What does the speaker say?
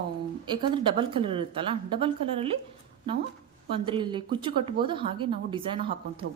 ಯಾಕಂದರೆ double colour ಇರುತ್ತಲ್ಲ, double ಕಲರಲ್ಲಿ ನಾವು ಒಂದರಲ್ಲಿ ಕುಚ್ಚು ಕಟ್ಬೋದು, ಹಾಗೆ ನಾವು ಡಿಸೈನ್ ಹಾಕ್ಕೊಂತ ಹೋಗ್ಬೋದು.